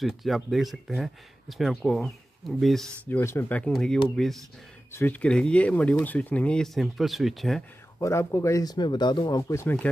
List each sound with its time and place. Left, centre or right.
0.0 s speech: centre
3.1 s speech: left
3.7 s speech: centre
4.9 s speech: left
6.6 s speech: centre
8.0 s speech: left
8.6 s speech: left
9.5 s speech: left